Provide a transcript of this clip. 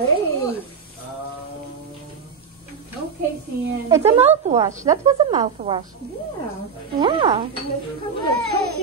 Hey. Okay, Cian. It's a mouthwash. That was a mouthwash. Yeah. Yeah.